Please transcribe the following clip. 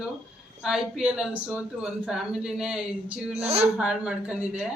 IPL ಅಲ್ಲಿ ಸೋತು ಒಂದು ಫ್ಯಾಮಿಲಿನೇ ಜೀವನನ ಹಾಳು ಮಾಡ್ಕೊಂಡಿದೆ.